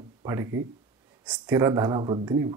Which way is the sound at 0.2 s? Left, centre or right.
Centre.